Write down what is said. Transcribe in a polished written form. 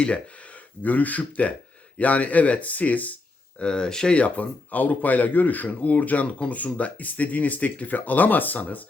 Ile görüşüp de yani evet siz şey yapın, Avrupa ile görüşün, Uğurcan konusunda istediğiniz teklifi alamazsanız.